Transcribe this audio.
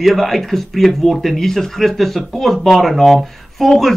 Lewe uitgespreek word in Jesus Christus se kosbare naam, volgens.